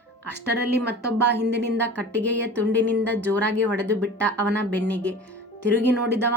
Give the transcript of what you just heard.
ಅಷ್ಟರಲ್ಲಿ ಮತ್ತೊಬ್ಬ ಹಿಂದಿನಿಂದ ಕಟ್ಟಿಗೆಯ ತುಂಡಿನಿಂದ ಜೋರಾಗಿ ಹೊಡೆದುಬಿಟ್ಟ ಅವನ ಬೆನ್ನಿಗೆ. ತಿರುಗಿ ನೋಡಿದವ.